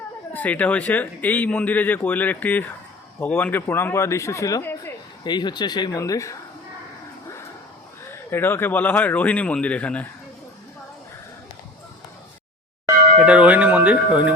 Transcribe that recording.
সেইটা হয়েছে এই মন্দিরে যে কোয়েলের একটি ভগবানকে প্রণাম করার দৃশ্য ছিল, এই হচ্ছে সেই মন্দির। এটাকে বলা হয় রোহিণী মন্দির। এখানে এটা রোহিণী মন্দির। রোহিণী।